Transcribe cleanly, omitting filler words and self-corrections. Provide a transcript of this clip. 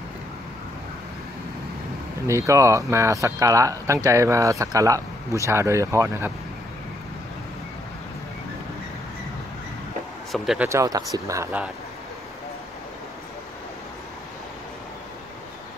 อันนี้ก็มาสักการะตั้งใจมาสักการะบูชาโดยเฉพาะนะครับ สมเด็จพระเจ้าตากสินมหาราช